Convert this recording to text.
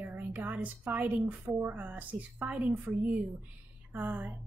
And God is fighting for us. He's fighting for you.